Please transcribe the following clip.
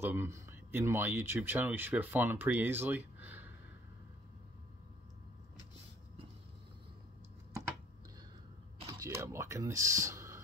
Them in my YouTube channel, you should be able to find them pretty easily. But yeah, I'm liking this.